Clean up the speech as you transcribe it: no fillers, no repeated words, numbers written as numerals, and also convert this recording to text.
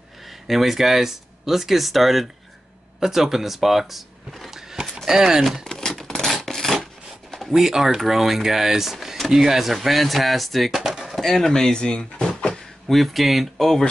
Anyways, guys, let's get started. Let's open this box. And we are growing, guys. You guys are fantastic and amazing. We've gained over